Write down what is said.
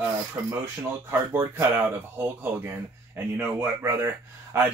promotional cardboard cutout of Hulk Hogan. And you know what, brother? I